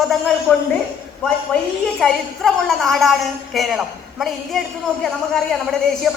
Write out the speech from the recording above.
കൊണ്ട് വലിയ ചരിത്രമുള്ള നാടാണ് കേരളം. നമ്മുടെ ഇന്ത്യ എടുത്തു നോക്കിയാൽ നമുക്കറിയാം, നമ്മുടെ ദേശീയ.